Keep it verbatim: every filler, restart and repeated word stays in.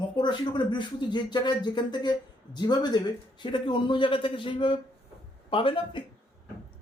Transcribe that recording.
মকর রাশির ওখানে বৃহস্পতি যে জায়গায় যেখান থেকে যেভাবে দেবে, সেটা কি অন্য জায়গা থেকে সেইভাবে পাবেন আপনি?